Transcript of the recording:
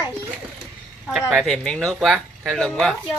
Chắc phải thêm miếng nước quá, thấy lưng quá.